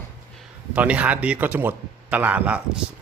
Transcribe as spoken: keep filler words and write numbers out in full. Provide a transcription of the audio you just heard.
ตอนนี้ฮาร์ดดิสก์ก็จะหมดตลาดละ